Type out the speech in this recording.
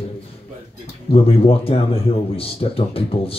When we walked down the hill, we stepped on people's